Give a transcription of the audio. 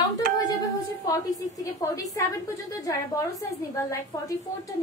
লংটা হয়ে যাবে হচ্ছে 46 থেকে 47 পর্যন্ত। যারা বড় সাইজ নিবা, লাইক 44টা।